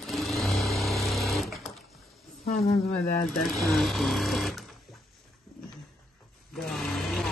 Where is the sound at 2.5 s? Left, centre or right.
Left.